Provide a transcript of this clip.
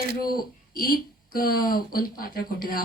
ಈ ಒಂದು ಪಾತ್ರ ಕೊಟ್ಟಿದ್ದಾರೆ.